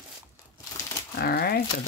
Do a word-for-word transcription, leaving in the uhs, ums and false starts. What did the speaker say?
All right, so